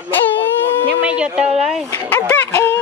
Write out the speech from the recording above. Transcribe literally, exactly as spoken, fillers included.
เอ๊ ยังไม่หยุดเตอเลย อันตะเอ